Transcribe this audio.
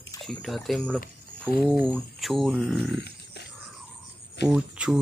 Sidate mlebu ucul. Ucul.